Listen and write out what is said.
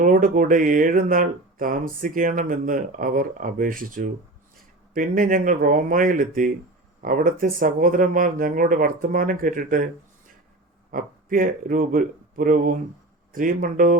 ഞങ്ങളോടുകൂടെ 7 നാൾ താമസിക്കണമെന്ന് അവർ അപേക്ഷിച്ചു. പിന്നെ ഞങ്ങൾ റോമായിലെത്തി. അവിടത്തെ സഹോദരന്മാർ ഞങ്ങളുടെ വർത്തമാനം കേട്ടിട്ട് അപ്പ്യപുരവും ത്രിമണ്ഡപവും.